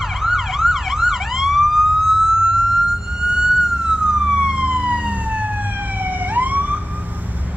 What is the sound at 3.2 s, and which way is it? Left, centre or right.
Emergency vehicle, centre.